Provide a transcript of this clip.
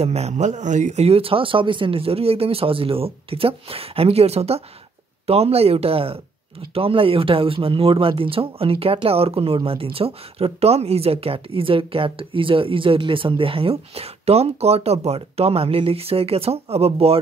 Mammal. यो छ सबै सेन्टेन्सहरू, एकदमै सजिलो हो, ठिक छ। हामी के गर्छौँ त? टमलाई एउटा उसमा नोडमा दिन्छौँ अनि क्याटलाई अर्को नोडमा दिन्छौँ र Tom is a cat, is a cat, is a relation देखायौँ। Tom caught a bird, Tom हामीले लेखिसकेका छौँ। अब बर्ड।